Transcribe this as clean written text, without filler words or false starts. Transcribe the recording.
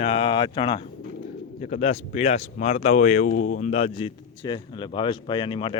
આ ચણા જે કદાચ પીળાશ મારતા હોય એવું અંદાજિત છે, એટલે ભાવેશભાઈ એની માટે.